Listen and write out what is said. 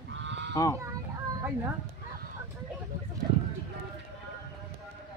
हाँ। है ना।